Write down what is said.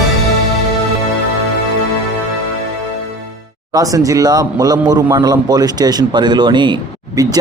ప్రకాశం జిల్లా ముండ్లమూరు మండలం police station పరిధిలోని.